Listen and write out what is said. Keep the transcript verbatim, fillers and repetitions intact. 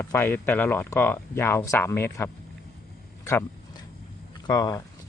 ไฟแต่ละหลอดก็ยาว สาม เมตรครับ ครับ ก็